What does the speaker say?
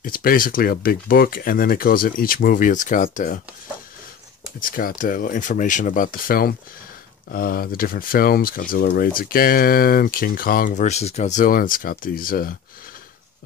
It's basically a big book, and then it goes in each movie. It's got information about the film, the different films, Godzilla Raids Again, King Kong versus Godzilla. And it's got these.